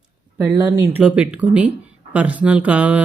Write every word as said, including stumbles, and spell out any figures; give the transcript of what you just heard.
పెళ్ళాన్ని ఇంట్లో పెట్టుకొని పర్సనల్ కా.